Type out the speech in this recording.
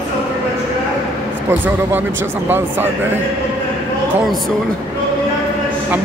Sponsorowany przez ambasadę, konsul.